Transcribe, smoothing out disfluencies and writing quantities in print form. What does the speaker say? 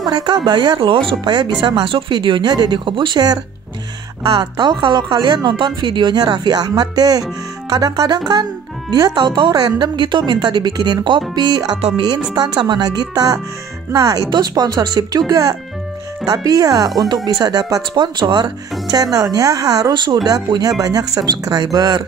Mereka bayar loh supaya bisa masuk videonya Deddy Corbuzier. Atau kalau kalian nonton videonya Raffi Ahmad deh, kadang-kadang kan dia tahu-tahu random gitu minta dibikinin kopi atau mie instan sama Nagita. Nah, itu sponsorship juga. Tapi ya untuk bisa dapat sponsor, channelnya harus sudah punya banyak subscriber.